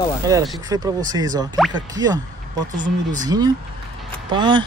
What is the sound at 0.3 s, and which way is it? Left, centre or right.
A man's voice, centre.